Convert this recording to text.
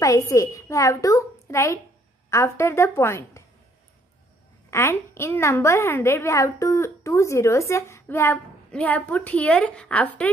Paise. We have to write after the point. And in number 100 we have two zeros. We have put here after